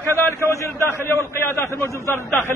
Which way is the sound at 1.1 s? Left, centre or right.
Left.